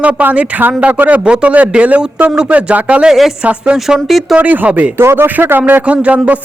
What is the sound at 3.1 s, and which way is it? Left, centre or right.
Speech, centre.